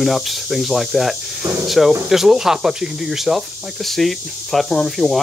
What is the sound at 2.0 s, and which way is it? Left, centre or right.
Speech, centre.